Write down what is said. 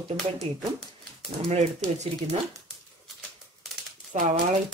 പൊട്ടുമ്പോഴത്തേക്കും നമ്മൾ എടുത്തു വെച്ചിരിക്കുന്ന സവാള.